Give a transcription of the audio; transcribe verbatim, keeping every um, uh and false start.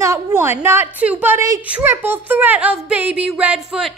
Not one, not two, but a triple threat of Baby Redfoot.